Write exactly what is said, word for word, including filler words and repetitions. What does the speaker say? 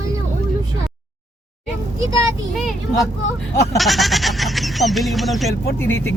Yung ulo siya. Yung kay Daddy. Yung bag ko. Pambili mo ng cellphone, tinitignan.